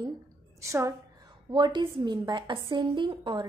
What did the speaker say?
In short, what is mean by ascending or